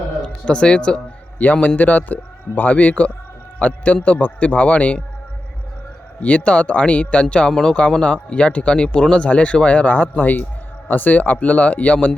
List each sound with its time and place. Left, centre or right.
0.2 s speech: centre
1.6 s speech: left
6.1 s speech: left